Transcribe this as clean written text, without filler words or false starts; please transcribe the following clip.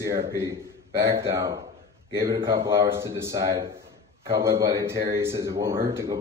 CRP, backed out, gave it a couple hours to decide. Called my buddy Terry, he says it won't hurt to go.